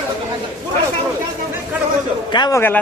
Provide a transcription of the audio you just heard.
काय बघायला?